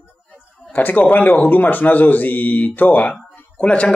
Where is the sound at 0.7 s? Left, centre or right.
Left.